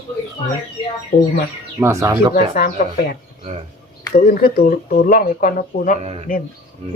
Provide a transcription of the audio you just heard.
ปูมา มา 3 กับ คิดว่า 8 3 กับ 8 เออ ตัวอื่นคือตัวร่องไว้ก่อนเนาะปูเนาะ เออ เน้น